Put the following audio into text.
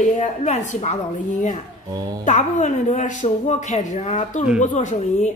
也乱七八糟的银元。哦。大部分的这个生活开支啊，都是我做生意。